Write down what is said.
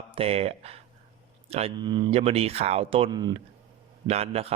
แต่ อัญมณีขาวต้น นั้นนะคร